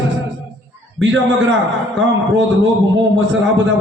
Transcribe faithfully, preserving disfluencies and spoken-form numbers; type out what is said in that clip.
બીજા મગરા કામ, ક્રોધ, લોભ, મોહ, મત્સર, આ બધા.